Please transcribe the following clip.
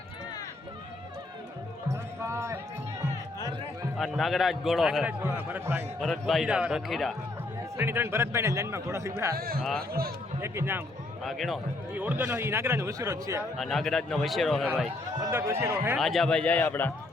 આ નાગરાજ ઘોડો છે. ભરતભાઈ. ભરતભાઈ ના બોખીરા. ત્રણ ત્રણ ભરતભાઈ ને લાઈનમાં ઘોડા ઉભા. એક જ નામ. હા, કેનો? એ ઓર્ડરનો, એ નાગરાજ વસીરો જ છે. આ નાગરાજ નો વશેરો છે ભાઈ. પંદર વસીરો હે. આજાભાઈ જાય આપડા.